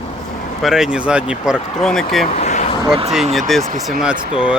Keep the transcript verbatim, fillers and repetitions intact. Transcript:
Передні, задні парктроники, опційні диски сімнадцятого.